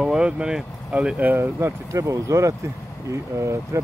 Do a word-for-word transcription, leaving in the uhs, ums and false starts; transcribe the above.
Ovo je od mene, ali e, znači treba uzorati i e, treba.